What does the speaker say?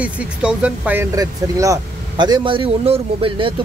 6500, சரிங்களா? அதே மாதிரி இன்னொரு மொபைல் நேற்று.